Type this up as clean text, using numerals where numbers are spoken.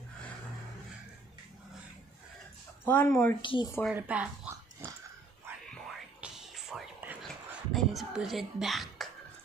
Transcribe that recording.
One more key for the padlock. One more key for the padlock. I need to put it back.